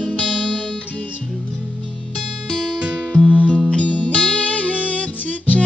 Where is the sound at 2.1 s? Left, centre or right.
Centre.